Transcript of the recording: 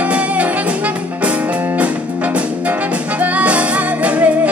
Valerie.